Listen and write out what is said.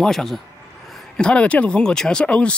化小镇，因为它那个建筑风格全是欧式。